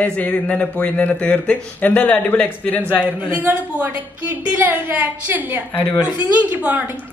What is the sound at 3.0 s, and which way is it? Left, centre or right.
A child's voice, centre.